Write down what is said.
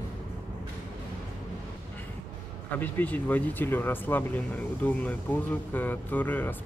Обеспечить водителю расслабленную, удобную позу, которая.